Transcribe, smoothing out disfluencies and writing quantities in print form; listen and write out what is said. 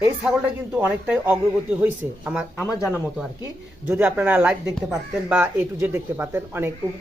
এই ছাগলটা কিন্তু অনেকটাই অগ্রগতি হয়েছে আমার জানা মতো আর কি। যদি আপনারা লাইভ দেখতে পারতেন বা A to Z দেখতে পারতেন অনেক।